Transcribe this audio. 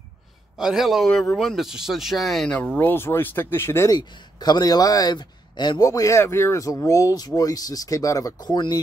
All right, hello everyone, Mr. Sunshine, a Rolls-Royce Technician Eddie, coming to you live. And what we have here is a Rolls-Royce. This came out of a Corniche.